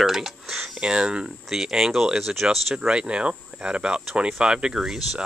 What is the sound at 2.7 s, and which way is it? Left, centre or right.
Speech, centre.